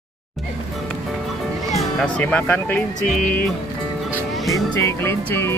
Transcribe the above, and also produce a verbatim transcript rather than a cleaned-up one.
Kasih makan kelinci. Kelinci, kelinci.